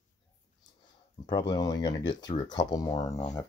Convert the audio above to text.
I'm probably only going to get through a couple more and I'll have